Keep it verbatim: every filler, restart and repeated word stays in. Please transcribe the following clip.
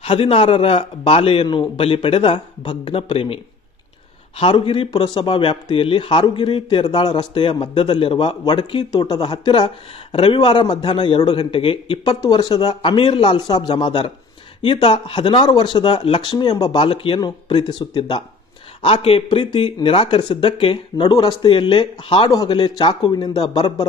ಹದಿನಾರರ ಬಾಲೆಯನ್ನು ಬಲಿ ಪಡೆದ ಭಗ್ನ ಪ್ರೇಮಿ. ಹಾರುಗೇರಿ ಪುರಸಭಾ ವ್ಯಾಪ್ತಿಯಲ್ಲಿ ಹಾರುಗೇರಿ ತೇರದಾಳ ರಸ್ತೆಯ ಮಧ್ಯದಲ್ಲಿರುವ ವಡಕಿ ತೋಟದ ಹತ್ತಿರ ರವಿವಾರ ಮಧ್ಯಾಹ್ನ ಎರಡು ಗಂಟೆಗೆ ಇಪ್ಪತ್ತು ವರ್ಷದ ಅಮೀರ್ ಲಾಲ್ಸಾಬ್ ಜಮಾದಾರ್ ಈತ ಹದಿನಾರು ವರ್ಷದ ಲಕ್ಷ್ಮಿ ಎಂಬ ಬಾಲಕಿಯನ್ನು ಪ್ರೀತಿಸುತ್ತಿದ್ದ. ಆಕೆ ಪ್ರೀತಿ ನಿರಾಕರಿಸಿದ್ದಕ್ಕೆ ನಡು ರಸ್ತೆಯಲ್ಲೇ ಹಾಡು ಹಗಲೇ ಚಾಕುವಿನಿಂದ ಬರ್ಬರ.